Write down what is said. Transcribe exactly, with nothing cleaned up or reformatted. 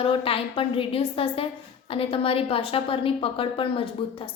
Time પણ reduce થશે અને તમારી ભાષા પરની પકડ પણ મજબૂત થશે.